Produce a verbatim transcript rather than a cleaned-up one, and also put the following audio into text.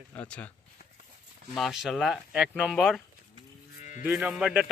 আচ্ছা, মাশাল্লাহ, এক নম্বর, দুই নম্বরটা।